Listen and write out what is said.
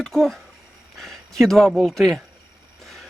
Ті два болти.